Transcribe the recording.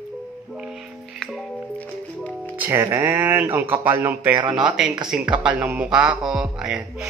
Charan! Ang kapal ng pera natin, kasing kapal ng mukha ko. Ayan.